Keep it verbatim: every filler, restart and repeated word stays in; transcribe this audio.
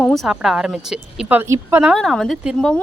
சாப்பிட ஆரம்பிச்சு இப்போ இப்போ தான் நான் வந்து திரும்பவும்.